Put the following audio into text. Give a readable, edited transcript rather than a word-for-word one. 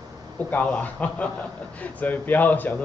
不高啦，所以不要想说。